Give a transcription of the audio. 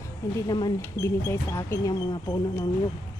Hindi naman binigay sa akin yung mga puno ng niyog.